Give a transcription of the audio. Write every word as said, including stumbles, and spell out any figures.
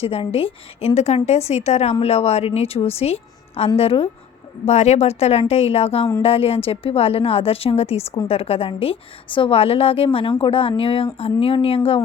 మంచిదండి. ఎందుకంటే సీతారాముల వారిని చూసి అందరూ భార్యాభర్తలు అంటే ఇలాగా ఉండాలి అని చెప్పి వాళ్ళను ఆదర్శంగా తీసుకుంటారు కదండి. సో వాళ్ళలాగే మనం కూడా అన్యోన్య అన్యోన్యంగా.